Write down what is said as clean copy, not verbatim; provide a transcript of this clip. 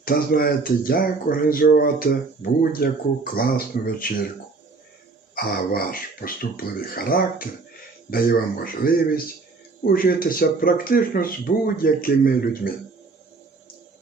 Та знаєте, як організувати будь-яку класну вечірку. А ваш поступливий характер дає вам можливість ужитися практично з будь-якими людьми.